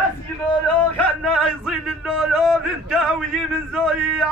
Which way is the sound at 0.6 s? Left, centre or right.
Centre.